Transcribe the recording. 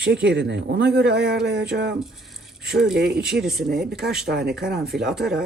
Şekerini ona göre ayarlayacağım. Şöyle içerisine birkaç tane karanfil atarak.